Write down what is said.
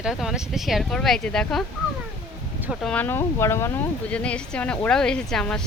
এটাও তোমাদের সাথে শেয়ার করবো। এই যে দেখো ছোট মানু বড় মানু দুজনে এসেছে, মানে ওরাও এসেছে আমার।